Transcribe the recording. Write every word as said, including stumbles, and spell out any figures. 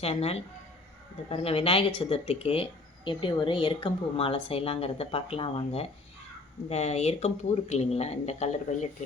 Channel. இது பாருங்கள், விநாயகர் சதுர்த்திக்கு எப்படி ஒரு எருக்கம்பூ மாலை செய்யலாங்கிறத பார்க்கலாம் வாங்க. இந்த எருக்கம்பூ இருக்கு இல்லைங்களா, இந்த கலர் வெள்ளட்.